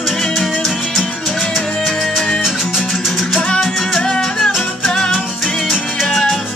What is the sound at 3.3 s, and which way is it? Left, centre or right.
Music, centre.